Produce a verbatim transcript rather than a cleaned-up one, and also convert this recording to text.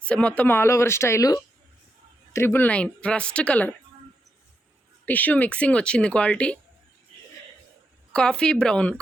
So మొత్తం all over style, triple nine. Rust colour, tissue mixing వచ్చింది quality. Coffee brown.